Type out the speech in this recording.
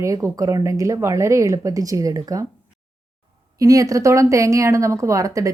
കുക്കറുണ്ടെങ്കിൽ വളരെ എളുപ്പത്തിൽ ചെയ്തെടുക്കാം. ഇനി എത്രത്തോളം തേങ്ങയാണ് നമുക്ക് വറുത്തെടുക്കുക.